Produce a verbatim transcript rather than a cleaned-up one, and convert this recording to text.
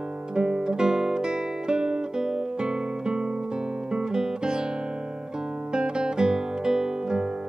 (no speech)